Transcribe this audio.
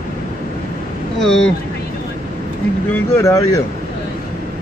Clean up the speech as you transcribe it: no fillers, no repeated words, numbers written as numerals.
Hello. How you doing? I'm doing good. How are you? Good.